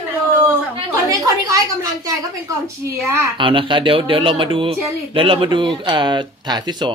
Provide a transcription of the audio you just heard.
คนนี้ก็ให้กำลังใจก็เป็นกองเชียร์ เอานะคะ เดี๋ยวเรามาดู เชียร์ลีดเดอร์ เดี๋ยวเรามาดูถาดที่สอง